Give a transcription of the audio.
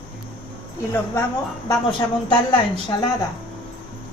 Y vamos a montar la ensalada.